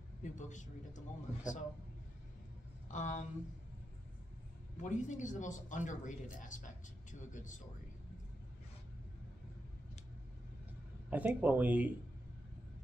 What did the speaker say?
New books to read at the moment. Okay. So, what do you think is the most underrated aspect to a good story? I think when we